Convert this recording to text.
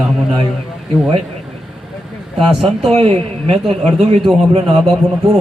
હમું ના આવ્યું એવું હોય. તો આ સંતોએ મેં તો અડધું વિધું સાંભળ્યું ને આ બાપુનું પૂરું.